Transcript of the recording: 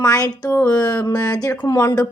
মায়ের তো যেরকম মণ্ডপ।